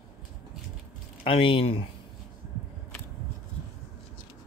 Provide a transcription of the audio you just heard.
I mean,